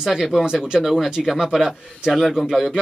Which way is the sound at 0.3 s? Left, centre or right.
Right.